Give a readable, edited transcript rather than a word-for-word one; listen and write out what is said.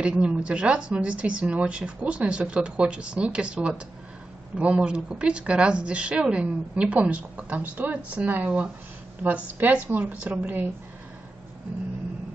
Перед ним удержаться. Ну, действительно, очень вкусно. Если кто-то хочет сникерс, вот, его можно купить гораздо дешевле. Не помню, сколько там стоит цена его. 25, может быть, рублей.